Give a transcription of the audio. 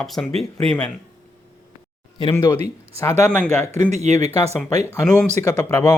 Option B Freeman. ఎనిమిదవది, సాధారణంగా క్రింది ఏ వికాసంపై అనువంశికత ప్రభావం